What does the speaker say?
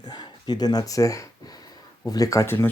Піде на це увлекательну.